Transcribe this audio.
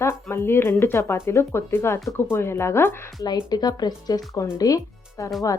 మళ్ళీ 2 చపాతీలు కొద్దిగా అతుక్కుపోయేలాగా లైట్గా ప్రెస్ చేసుకోండి. తర్వాత.